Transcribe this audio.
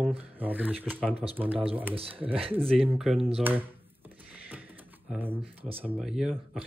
Ja, bin ich gespannt, was man da so alles sehen können soll. Was haben wir hier? Ach